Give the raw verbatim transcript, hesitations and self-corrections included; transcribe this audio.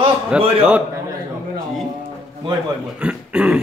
Rất tốt. Chín, mười, mười, mười.